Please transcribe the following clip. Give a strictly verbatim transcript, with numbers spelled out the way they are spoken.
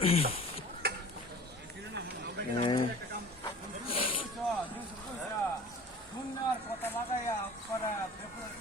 হ্যাঁ।